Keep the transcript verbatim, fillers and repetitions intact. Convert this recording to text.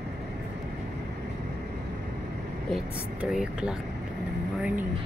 It's three o'clock in the morning.